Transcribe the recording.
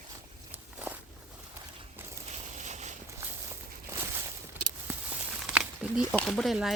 ไปรีออกก็บ่ได้หลาย